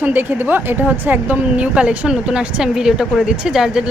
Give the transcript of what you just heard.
দেখিয়ে দেবো। এটা হচ্ছে একদম নিউ কালেকশন, নতুন আসছে, আমি ভিডিওটা করে দিচ্ছি। যার যেটা।